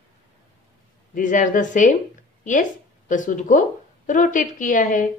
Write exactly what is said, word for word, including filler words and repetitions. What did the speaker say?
These are the same. Yes, बस उनको rotate किया है।